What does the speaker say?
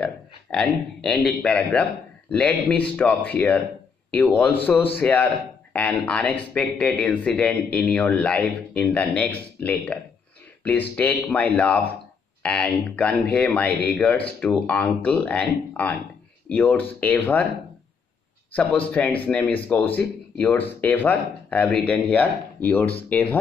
And ending paragraph, let me stop here. You also share an unexpected incident in your life in the next letter. Please take my love and convey my regards to uncle and aunt. Yours ever. Suppose friend's name is Kaushik. Yours ever. I have written here, yours ever.